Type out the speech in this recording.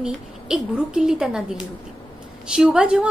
एक गुरुकिल्ली त्यांना दिली होती. शिवबा जेव्हा